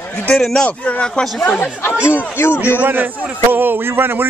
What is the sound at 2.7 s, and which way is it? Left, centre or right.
A man's voice, right.